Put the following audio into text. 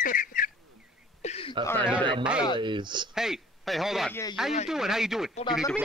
I found out my ways. Hey, hold on. How you doing? How you doing? Hold on, let me.